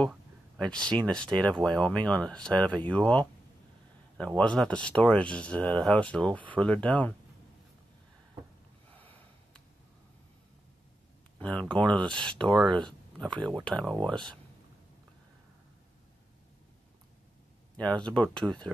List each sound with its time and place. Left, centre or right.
0.0 s speech: centre
4.4 s speech: centre
11.3 s speech: centre
17.9 s speech: centre